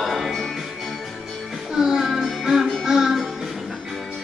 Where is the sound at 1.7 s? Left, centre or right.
Centre.